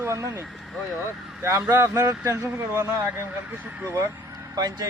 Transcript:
না নি? ওই, ওই। তে আমরা আপনারা টেনশন করবা না, আগামীকালকে শুক্রবার পঞ্চায়েত।